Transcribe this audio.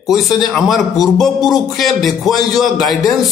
কৈছে যে আমাৰ পূৰ্বপুৰুষে দেখুৱাই যোৱা গাইডেন্স।